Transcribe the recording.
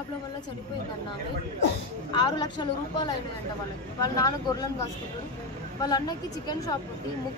Problem వల్ల చనిపోయింది అన్న ఆమె. 6 లక్షల రూపాయలు అయినాయంట వాళ్ళకి. వాళ్ళ నాన్న గొర్రెలను కాసుకుంటాడు, వాళ్ళ అన్నకి చికెన్ షాప్ ఉంది.